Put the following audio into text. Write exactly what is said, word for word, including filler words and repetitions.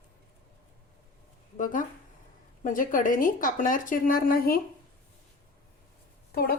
बघा, म्हणजे कडेनी कापणार चिरणार नाही. थोडं.